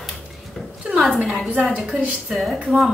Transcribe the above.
Tüm malzemeler güzelce karıştı. Kıvam